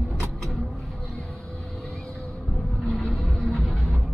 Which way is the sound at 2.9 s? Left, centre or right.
Centre.